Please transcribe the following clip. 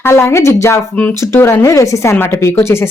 అలాగే జిగ్జాగ్ చుట్టూరు అనేది వేసేసాను అనమాట, పీకో చేసేసాను.